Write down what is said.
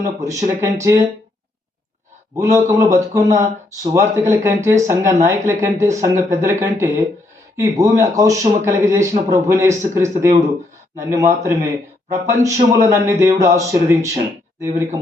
పురుషుల కంటే, భూలోకంలో బతుకున్న సువార్తికుల కంటే, సంఘ నాయకుల కంటే, సంఘ పెద్దల కంటే ఈ భూమి ఆకాశము కలిగజేసిన ప్రభువైన యేసుక్రీస్తు దేవుడు నన్ను మాత్రమే ప్రపంచములో నన్ను దేవుడు ఆశీర్వదించాను. దేవునికి.